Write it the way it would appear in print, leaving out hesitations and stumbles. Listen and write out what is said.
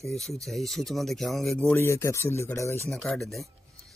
तो ये स्विच है, इस स्विच में दिखाऊंगे गोली या कैप्सूल निकलेगा, इसने काट दें।